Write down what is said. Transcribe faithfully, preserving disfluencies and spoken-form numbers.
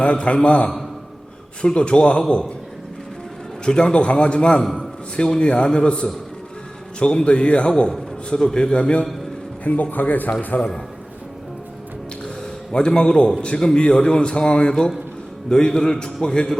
날 닮아 술도 좋아하고 주장도 강하지만 세훈이 아내로서 조금 더 이해하고 서로 배려하며 행복하게 잘 살아라. 마지막으로 지금 이 어려운 상황에도 너희들을 축복해 주러.